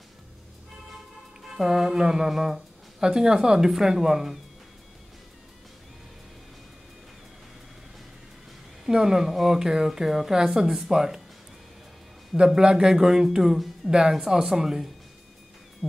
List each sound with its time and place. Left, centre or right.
1.4 s speech: centre
8.8 s speech: centre
12.4 s speech: centre
15.8 s a sound: centre